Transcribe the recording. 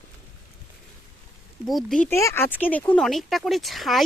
বুদ্ধিতে আজকে দেখুন অনেকটা করে ছাই।